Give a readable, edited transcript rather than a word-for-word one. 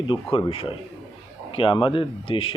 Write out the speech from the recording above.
দুঃখের বিষয় কি আমাদের দেশে।